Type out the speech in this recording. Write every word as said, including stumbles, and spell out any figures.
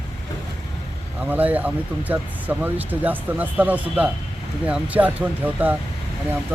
आम्हाला आम्ही तुमच्यात समाविष्ट जास्त नसताना सुद्धा तुम्ही आमची आठवण ठेवता आणि आमचा.